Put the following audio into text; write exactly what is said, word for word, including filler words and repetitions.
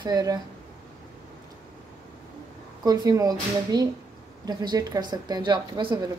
फिर कुल्फ़ी मोल्ड में भी रेफ्रिजरेट कर सकते हैं जो आपके पास अवेलेबल।